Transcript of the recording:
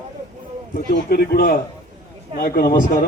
ప్రతి ఒక్కరికి కూడా నా యొక్క నమస్కారం.